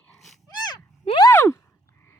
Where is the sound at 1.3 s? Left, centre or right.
Left.